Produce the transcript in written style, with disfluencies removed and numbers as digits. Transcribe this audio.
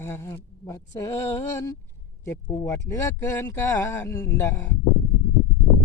ບັດເຊີນ ເຈັບປວດເຫຼືອເກີນການດາ.